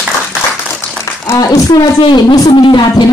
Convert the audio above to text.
यसको चाहिँ मेसो मिलिरहेको थिएन।